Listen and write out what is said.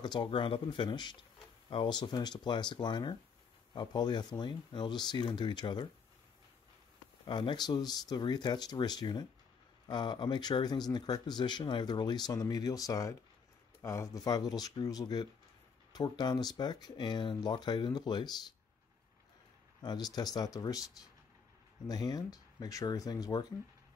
It's all ground up and finished. I also finished the plastic liner, polyethylene, and it'll just seat into each other. Next is to reattach the wrist unit. I'll make sure everything's in the correct position. I have the release on the medial side. The five little screws will get torqued down the spec and Loctited into place. Just test out the wrist and the hand, make sure everything's working.